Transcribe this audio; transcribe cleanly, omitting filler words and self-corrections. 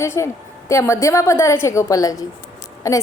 છે ને, ત્યાં મધ્યમાં પધારે છે ગોપાલલાલજી. અને.